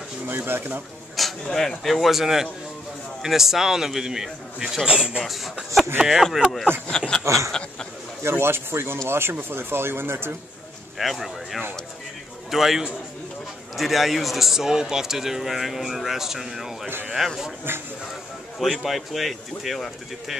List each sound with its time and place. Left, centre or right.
0.3 s speech: right
1.1 s speech: centre
5.2 s speech: centre
7.2 s a sound: right
8.2 s speech: right
11.0 s speech: centre
17.7 s speech: right
18.6 s speech: centre